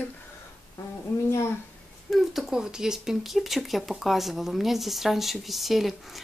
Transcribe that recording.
У меня, ну, такой вот есть пинкипчик, я показывала. У меня здесь раньше висели